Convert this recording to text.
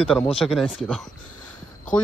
てたら申し訳ないですけど。こう。